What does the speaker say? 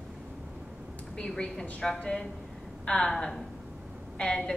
Be reconstructed. And the